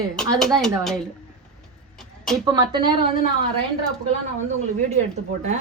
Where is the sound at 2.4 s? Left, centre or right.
Centre.